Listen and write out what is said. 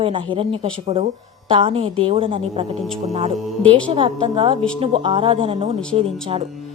హిరణ్యకశిపుడు తానే దేవుడనని ప్రకటించుకున్నాడు. దేశవ్యాప్తంగా విష్ణువు ఆరాధనను నిషేధించాడు.